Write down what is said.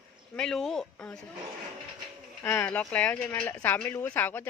ไม่รู้เออ ล็อกแล้วใช่ไหมสาวไม่รู้สาวก็จะ